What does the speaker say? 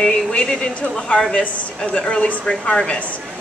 They waited until the harvest, the early spring harvest.